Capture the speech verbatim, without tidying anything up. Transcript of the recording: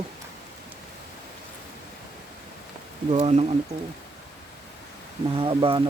Gawa ng ano po, mahaba na.